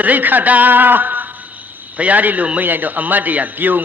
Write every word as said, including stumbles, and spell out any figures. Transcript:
သိခတ်တာဘုရားဒီလိုမိန့်လိုက်တော့အမတ်တရားပြုံး။